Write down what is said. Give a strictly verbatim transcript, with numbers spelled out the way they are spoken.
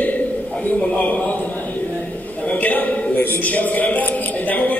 عليهم ال upper. تمام كده؟ ماشي. المشكلة في الكلام ده انت ممكن.